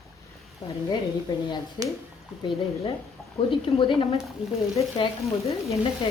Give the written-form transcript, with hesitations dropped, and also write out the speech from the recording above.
பாருங்கள், ரெடி பண்ணியாச்சு. இப்போ இதை இதில் கொதிக்கும் போதே நம்ம இதை சேர்க்கும்போது எண்ணெய்.